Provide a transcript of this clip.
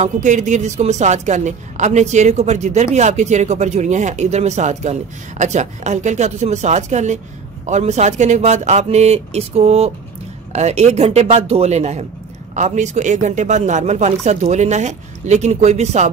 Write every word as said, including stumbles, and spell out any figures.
आंखों के इर्द गिर्द इसको मसाज कर लें। अपने चेहरे के ऊपर जिधर भी आपके चेहरे के ऊपर झुर्रियाँ हैं इधर मसाज कर लें। अच्छा, हल्के हल्के हाथों से मसाज कर लें और मसाज करने के बाद आपने इसको एक घंटे बाद धो लेना है। आपने इसको एक घंटे बाद नॉर्मल पानी के साथ धो लेना है, लेकिन कोई भी साबुन।